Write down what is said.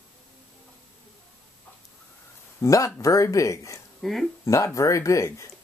Not very big. Hmm? Not very big.